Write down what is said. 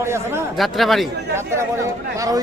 Jatrabari.